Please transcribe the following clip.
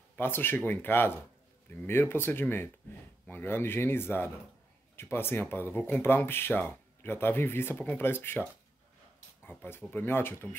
O pássaro chegou em casa, primeiro procedimento, uma gaiola higienizada. Tipo assim, rapaz, eu vou comprar um pichau. Já tava em vista pra comprar esse pichau. O rapaz falou pra mim, ó, tio, tem um